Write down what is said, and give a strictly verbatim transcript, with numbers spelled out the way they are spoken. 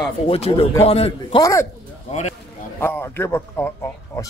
For what you do. Cornet, Cornet! Uh, give a, a, a, a